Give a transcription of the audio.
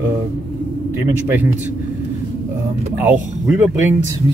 dementsprechend auch rüberbringt.